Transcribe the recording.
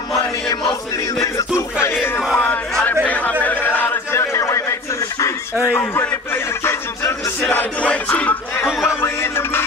Money and most of these niggas two-faced. I done paid my bill, got out of jail, came right back to the streets. Hey. I'm running plays the kitchen, just the shit I do ain't cheap. Whoever in the me.